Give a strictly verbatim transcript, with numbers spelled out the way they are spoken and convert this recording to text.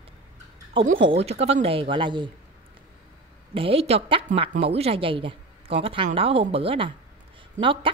Ủng hộ cho cái vấn đề gọi là gì? Để cho cắt mặt mũi ra dày nè. Còn cái thằng đó hôm bữa nè, nó cắt.